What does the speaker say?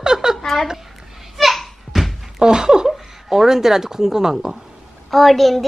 어른들한테 궁금한 거. 어린들.